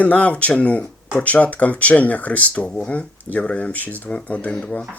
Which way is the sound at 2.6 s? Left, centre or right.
Centre.